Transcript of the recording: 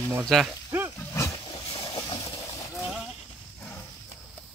মজা।